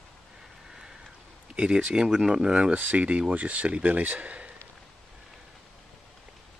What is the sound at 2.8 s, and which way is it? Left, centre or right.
Speech, right.